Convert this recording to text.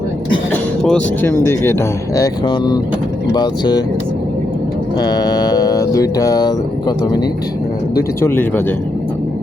পশ্চিম দিকে এটা এখন বাজে 2টা কত মিনিট, 2টা 40 বাজে।